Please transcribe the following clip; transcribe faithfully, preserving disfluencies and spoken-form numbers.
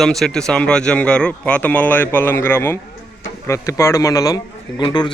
శెట్టి సామ్రాజ్యం గారు, పాత మల్లాయపాలెం గ్రామం, ప్రత్తిపాడు మండలం, గుంటూరు.